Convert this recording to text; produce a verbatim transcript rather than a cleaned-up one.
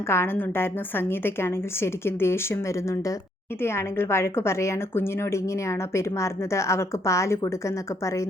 കാണുന്നുണ്ടായിരുന്നു. സംഗീതയ്ക്കാണെങ്കിൽ ശരിക്കും ദേഷ്യം വരുന്നുണ്ട്. സംഗീതയാണെങ്കിൽ വഴക്ക് പറയാണ്, കുഞ്ഞിനോട് ഇങ്ങനെയാണോ പെരുമാറുന്നത്, അവൾക്ക് പാല് കൊടുക്കെന്നൊക്കെ പറയുന്നു.